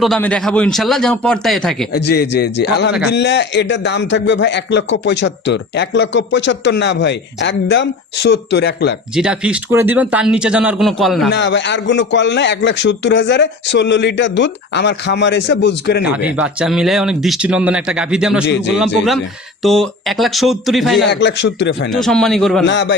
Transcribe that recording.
দামে দেখাবো ইনশাল্লাহ, যেন পর্দায় থাকে। জি জি জি, আলহামদুলিল্লাহ। এটা দাম থাকবে ভাই 1,75,000, 1,75,000 না ভাই, একদম 70, 1 লাখ। যেটা ফিক্সড করে দিবেন তার নিচে যেন আর কোনো কল না। না ভাই, আর কোনো কল না। 1,70,000-এ 16 লিটার দুধ আমার খামার এসে বুঝ করে নিবে। গাভী বাচ্চা মিলে অনেক দৃষ্টিনন্দন একটা গাভী দিয়ে আমরা শুরু করলাম প্রোগ্রাম। তো 1,70,000 ফাইনাল। 1,70,000 ফাইনাল। একটু সম্মানই করবেন না ভাই।